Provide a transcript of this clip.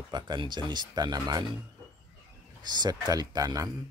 Merupakan jenis tanaman sekali tanam.